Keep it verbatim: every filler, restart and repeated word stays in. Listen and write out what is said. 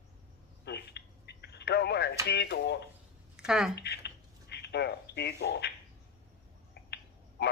อืมเรามาให้สี่ตัว ค่ะ เออสี่ตัว